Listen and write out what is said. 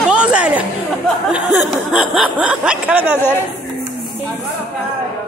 Bom, Zélia? A cara da Zélia.